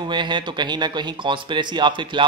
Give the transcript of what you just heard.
हुए हैं तो कहीं ना कहीं कॉन्स्पिरेसी आपके खिलाफ।